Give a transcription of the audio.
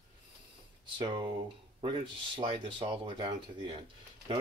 So we're going to just slide this all the way down to the end.